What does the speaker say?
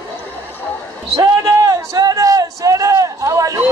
Shede, shede, shede. How are you?